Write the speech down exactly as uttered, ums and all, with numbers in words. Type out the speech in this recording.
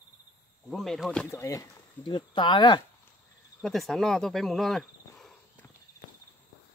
Lúc mẹ thôi chỉ rồi, chưa ta ra. Nó từ sáng nó tôi phải muốn nó này.